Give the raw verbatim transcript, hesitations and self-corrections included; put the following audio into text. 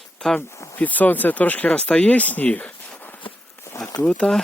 Там під сонце трошки розтає сніг, а тут.